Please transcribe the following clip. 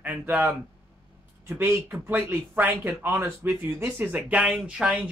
And to be completely frank and honest with you, this is a game changer.